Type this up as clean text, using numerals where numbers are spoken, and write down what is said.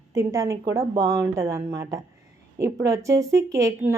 తినటానికి కూడా బాగుంటుంది అన్నమాట. ఇప్పుడు వచ్చేసి కేక్.